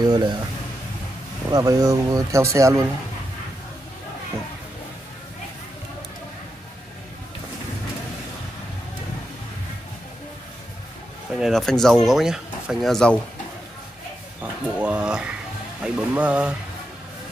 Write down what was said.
Này cũng là vayer theo xe luôn. Phanh này là phanh dầu các bác nhé, phanh dầu. Bộ máy bấm.